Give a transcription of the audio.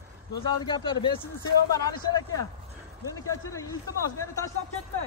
Go'zal gaplari, men sizni sevaman, Alisher aka. Meni kechiring, iltimos, meni tashlab ketmang.